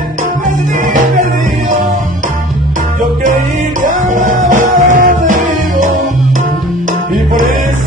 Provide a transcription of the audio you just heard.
Me sentí perdido. Yo creí que andaba de vivo y por eso.